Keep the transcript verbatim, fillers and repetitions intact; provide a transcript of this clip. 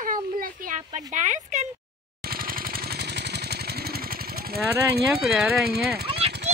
हम लोग यहाँ पर डांस कर। यार आई है, फिर यार आई है।